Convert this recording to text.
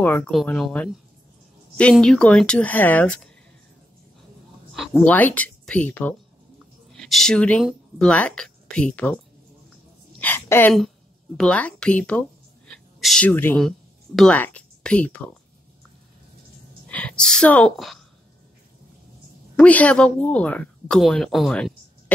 War going on, then you're going to have white people shooting black people and black people shooting black people. So we have a war going on.